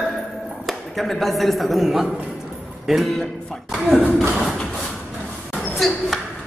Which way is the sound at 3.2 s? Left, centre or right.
Centre.